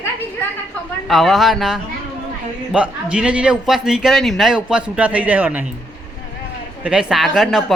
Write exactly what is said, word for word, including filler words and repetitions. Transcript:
આવા હા ના બ- જીને જીને ઉપવાસ નહીં કરે ને એમના ઉપવાસ છૂટા થઈ જાય નહીં. તો કઈ સાગર ન.